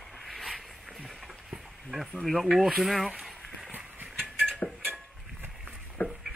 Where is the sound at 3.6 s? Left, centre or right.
Right.